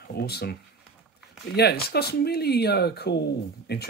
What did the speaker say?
Awesome. But yeah, it's got some really cool, interesting.